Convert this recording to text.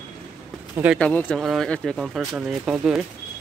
Hingke tabuk chwng oro ST conference ni kogwi.